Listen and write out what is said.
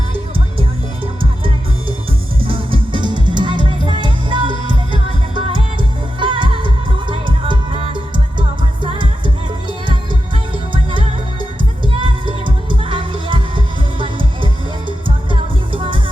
อยู่คนเดียวนี่ทำใจ ไอ้ไปใส่น้องแต่นอนแต่บ่เห็นมาดูให้น้องหามันออกภาษาแค่เทียงไอ้วันนั้นสัญญาที่บุญมาเพียงลืมวันแอบเพียงสอนเราที่ฟ้า